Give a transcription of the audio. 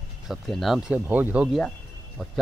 सबके नाम से भोज हो गया। और।